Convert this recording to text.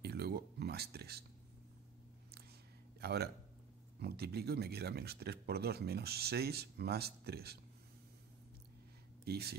Y luego más 3. Ahora multiplico y me queda menos 3 por 2 menos 6 más 3. Y si